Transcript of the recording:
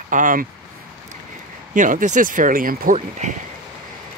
You know, this is fairly important.